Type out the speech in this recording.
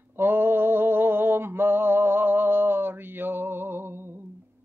O Mario.